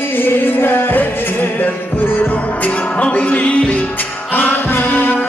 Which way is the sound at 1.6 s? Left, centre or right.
Left.